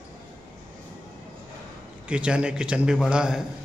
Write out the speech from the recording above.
Kitchen है, kitchen भी बड़ा है।